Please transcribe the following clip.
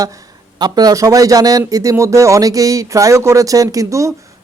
আপনারা সবাই জানেন, ইতিমধ্যে অনেকেই ট্রাইও করেছেন, কিন্তু